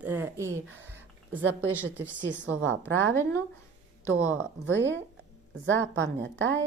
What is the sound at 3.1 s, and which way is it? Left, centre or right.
Speech, centre.